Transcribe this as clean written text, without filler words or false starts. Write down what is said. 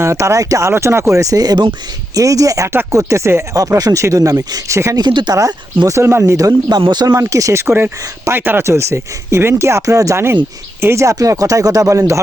তারা একটা আলোচনা করেছে এবং এই যে অ্যাটাক করতেছে অপারেশন সিঁদুর নামে, সেখানে কিন্তু তারা মুসলমান নিধন বা মুসলমানকে শেষ করে পায়তারা চলছে। ইভেন কি আপনারা জানেন, এই যে আপনারা কথায় কথা বলেন।